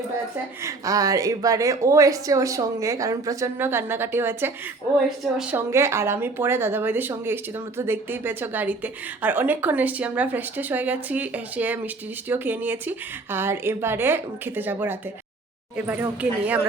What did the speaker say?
হয়েছে। আর এবারে ও এসছে ওর সঙ্গে, কারণ প্রচণ্ড কান্নাকাটি হয়েছে, ও এসছে ওর সঙ্গে, আর আমি পরে দাদাভাইদের সঙ্গে এসেছি। তোমরা তো দেখতেই পেয়েছো গাড়িতে। আর অনেকক্ষণ এসেছি আমরা, ফ্রেশ ট্রেশ হয়ে গেছি, এসে মিষ্টি টিষ্টিও খেয়ে নিয়েছি। আর এবারে খেতে যাবো রাতে। এবারে ওকে নিয়ে আমরা।